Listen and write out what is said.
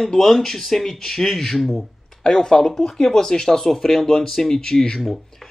Antissemitismo. Aí eu falo, por que você está sofrendo antissemitismo?